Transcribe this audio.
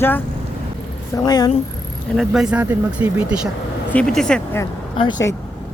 Siya. So ngayon, in-advise natin mag-CVT siya. CVT set, yan, R8.